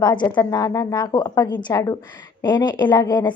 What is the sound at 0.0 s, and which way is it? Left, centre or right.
A woman's voice, centre.